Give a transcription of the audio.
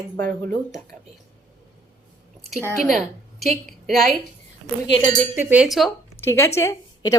একবার হলেও তাকাবে, ঠিক কি না? ঠিক, রাইট। তুমি কি এটা দেখতে পেয়েছো? ঠিক আছে, এটা।